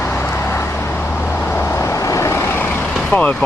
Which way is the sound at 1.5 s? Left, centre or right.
Left.